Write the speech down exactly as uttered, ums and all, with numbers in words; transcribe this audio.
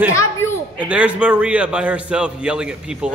Love you. And there's Maria by herself yelling at people.